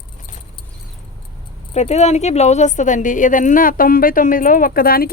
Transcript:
ప్రతిదానికి బ్లౌజ్ వస్తుందండి. ఏదన్నా 99లో ఒక్కదానికి.